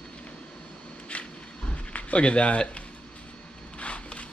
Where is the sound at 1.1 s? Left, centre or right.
Left.